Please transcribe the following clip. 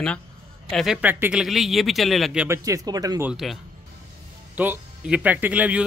ना, ऐसे प्रैक्टिकल के लिए ये भी चलने लग गया, बच्चे इसको बटन बोलते हैं। तो ये प्रैक्टिकल यूज़।